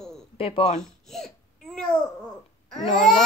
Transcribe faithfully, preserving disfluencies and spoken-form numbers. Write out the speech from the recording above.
Bebon. No. No.